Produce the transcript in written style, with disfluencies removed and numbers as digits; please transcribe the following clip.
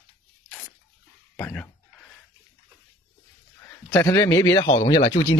板正，在他这没别的好东西了，就今天。